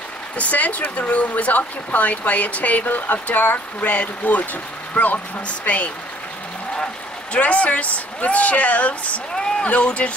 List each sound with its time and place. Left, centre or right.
0.4 s speech: left
7.3 s speech: left
9.3 s a sound: centre
9.7 s speech: left